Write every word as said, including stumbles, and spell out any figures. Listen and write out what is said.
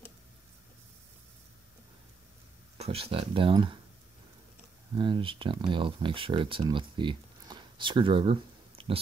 Push that down. And just gently, I'll make sure it's in with the screwdriver.